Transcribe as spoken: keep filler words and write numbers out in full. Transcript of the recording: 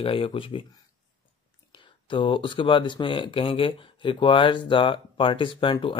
या कुछ भी। तो उसके बाद इसमें कहेंगे, requires the participant to।